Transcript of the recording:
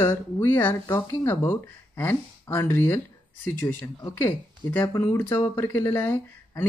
We are talking about an unreal situation. Okay, इथे आपण वूडचा वापर केलेला आहे आणि.